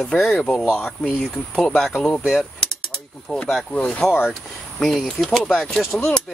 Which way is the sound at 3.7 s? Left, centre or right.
Left.